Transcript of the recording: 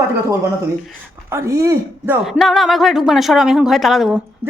বাজে কথা বলবো না তুমি। আরে দাও। না না, আমার ঘরে ঢুকবে না, সরো, আমি এখন ঘরে তালা দেবো।